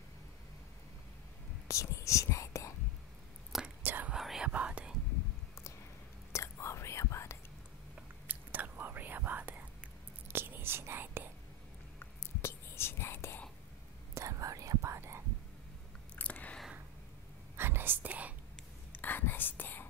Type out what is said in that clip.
気にしないで。 Don't worry about it. Don't worry about it. Don't worry about it. 気にしないで。気にしないで。 Don't worry about it. 話して。話して。